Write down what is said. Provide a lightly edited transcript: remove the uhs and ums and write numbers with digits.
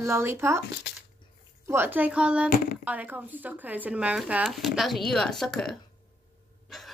Lollipop. What do they call them? Oh, they call them suckers in America. That's what you are, sucker.